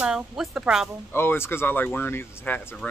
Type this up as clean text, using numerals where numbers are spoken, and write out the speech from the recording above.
Hello, what's the problem? Oh, it's because I like wearing these as hats and running.